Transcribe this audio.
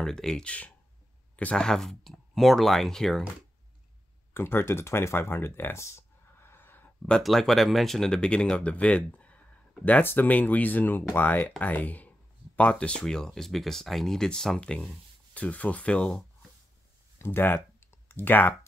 2500H, because I have more line here compared to the 2500S. But like what I mentioned in the beginning of the vid, that's the main reason why I bought this reel, is because I needed something to fulfill that gap.